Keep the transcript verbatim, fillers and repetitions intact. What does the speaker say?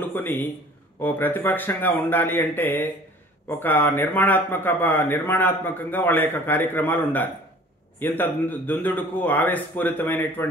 కోలుకుని ఓ ప్రతిపక్షంగా ఉండాలి అంటే ఒక నిర్మాణాత్మక నిర్మాణాత్మకంగా వాళ్ళ యొక్క కార్యక్రమాలు ఉండాలి. ఇంత దుందుడుకు ఆవేశపూరితమైనటువంటి.